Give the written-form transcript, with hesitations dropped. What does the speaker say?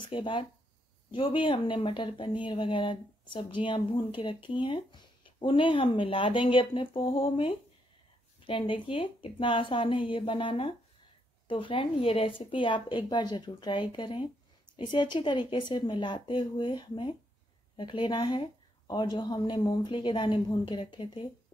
उसके बाद जो भी हमने मटर पनीर वगैरह सब्जियां भून के रखी हैं उन्हें हम मिला देंगे अपने पोहों में। फ्रेंड देखिए कितना आसान है ये बनाना। तो फ्रेंड ये रेसिपी आप एक बार ज़रूर ट्राई करें। इसे अच्छी तरीके से मिलाते हुए हमें रख लेना है और जो हमने मूंगफली के दाने भून के रखे थे।